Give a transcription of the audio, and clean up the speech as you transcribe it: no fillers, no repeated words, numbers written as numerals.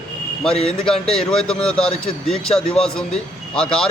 మరి ఎందుకంటే 29వ తారీఖు దీక్ష దివాస్ ఉంది. ఆ.